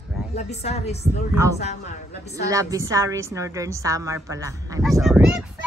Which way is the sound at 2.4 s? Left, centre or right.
Centre.